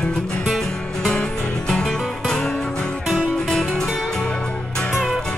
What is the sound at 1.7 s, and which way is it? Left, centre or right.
Music, centre.